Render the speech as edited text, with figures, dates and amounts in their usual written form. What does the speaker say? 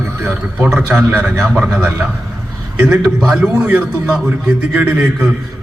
കിട്ടുക? റിപ്പോർട്ടർ ചാനലാരാ, ഞാൻ പറഞ്ഞതല്ല. എന്നിട്ട് ബലൂൺ ഉയർത്തുന്ന ഒരു ഗതികേടിലേക്ക്.